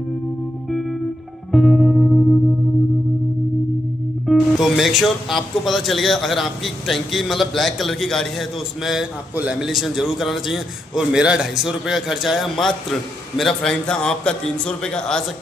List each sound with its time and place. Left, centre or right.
1.5 s music: centre
4.3 s speech: centre
9.6 s a man's voice: centre
11.0 s a man's voice: right
13.4 s a man's voice: centre
14.0 s speech: left